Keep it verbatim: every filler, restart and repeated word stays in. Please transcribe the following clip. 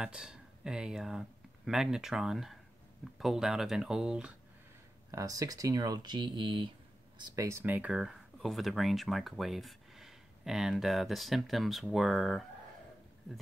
A uh, magnetron pulled out of an old sixteen-year-old G E Spacemaker over-the-range microwave, and uh, the symptoms were